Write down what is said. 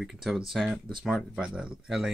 We can tell the Smart by the LA.